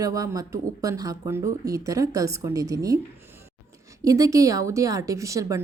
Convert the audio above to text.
ರವೆ ಮತ್ತು ಉಪ್ಪನ್ನು ಹಾಕ್ಕೊಂಡು ಈ ಥರ ಕಲಿಸ್ಕೊಂಡಿದ್ದೀನಿ. ಇದಕ್ಕೆ ಯಾವುದೇ ಆರ್ಟಿಫಿಷಿಯಲ್ ಬಣ್ಣ.